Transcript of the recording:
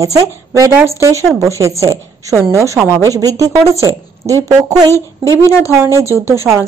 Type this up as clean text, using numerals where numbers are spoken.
Radar station বসিয়েছে, সৈন্য সমাবেশ বৃদ্ধি করেছে। দুই পক্ষই বিভিন্ন ধরনের যুদ্ধ সরঞ্জাম।